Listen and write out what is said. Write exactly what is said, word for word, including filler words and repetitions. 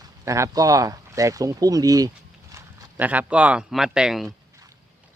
นะครับ ก็แตกทรงพุ่มดี นะครับ ก็มาแต่ง